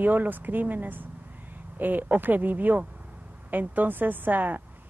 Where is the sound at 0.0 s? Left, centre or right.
Right.